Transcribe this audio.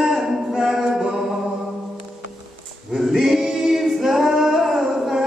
And vagabond believes the.